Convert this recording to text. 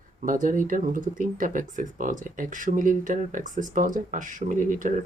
বাজারে এটার মূলত তিনটা প্যাক সাইজ পাওয়া যায়। 100 মিলিলিটারের প্যাক সাইজ পাওয়া যায়, 500 মিলিলিটারের।